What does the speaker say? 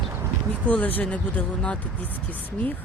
Ніколи вже не буде лунати дітський сміх.